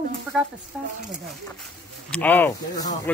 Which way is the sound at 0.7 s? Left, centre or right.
Centre.